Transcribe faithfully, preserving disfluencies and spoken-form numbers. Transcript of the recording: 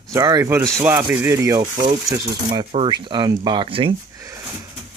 Sorry for the sloppy video, folks. This is my first unboxing.